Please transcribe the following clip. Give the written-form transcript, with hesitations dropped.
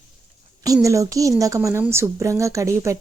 ఇందులోకి ఇందాక మనం శుభ్రంగా కడిగి